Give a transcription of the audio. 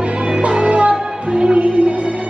不變。